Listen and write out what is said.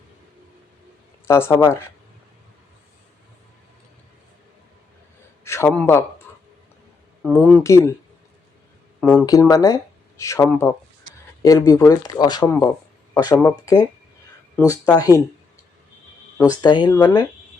তাসাবার। সম্ভব, মুমকিন। মুমকিন মানে সম্ভব, এর বিপরীত অসম্ভব। অসম্ভবকে মুস্তাহিল। মুস্তাহিল মানে।